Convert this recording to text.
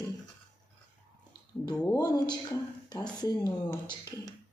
Донечка та синочки.